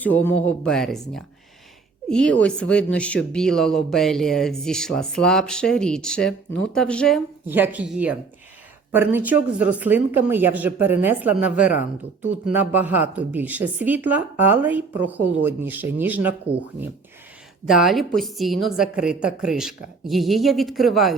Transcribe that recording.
7 березня. І ось видно, що біла лобелія зійшла слабше, рідше, ну та вже як є. Парничок з рослинками я вже перенесла на веранду. Тут набагато більше світла, але й прохолодніше, ніж на кухні. Далі постійно закрита кришка. Її я відкриваю.